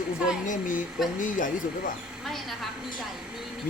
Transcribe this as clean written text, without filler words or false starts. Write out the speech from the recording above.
อุบลเนี่ยมีองค์นี้ใหญ่ที่สุดหรือเปล่า ไม่นะคะ มีใหญ่มี